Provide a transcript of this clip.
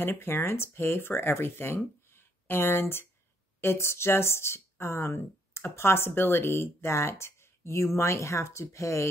Parents pay for everything, and it's just a possibility that you might have to pay.